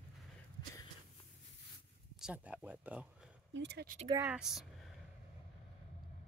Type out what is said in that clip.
It's not that wet though. You touched grass.